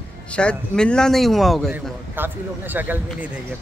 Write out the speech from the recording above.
शायद मिलना नहीं हुआ होगा इतना। काफ़ी लोग ने शक्ल भी नहीं देखी।